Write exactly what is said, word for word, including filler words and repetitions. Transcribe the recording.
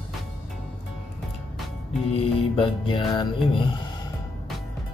Di bagian ini.